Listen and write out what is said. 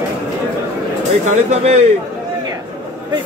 Kaliswamy.